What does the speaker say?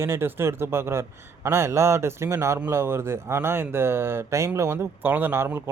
DNA டெஸ்ட்டும் எடுத்து பார்க்குறாரு. ஆனால் எல்லா டெஸ்ட்லையுமே நார்மலாக வருது. ஆனால் இந்த டைமில் வந்து குழந்தை நார்மல்.